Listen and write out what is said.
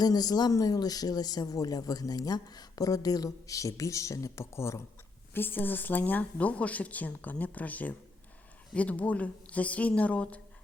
Незламною лишилася воля, вигнання породило ще більше непокору. Після заслання довго Шевченко не прожив. Від болю за свій народ.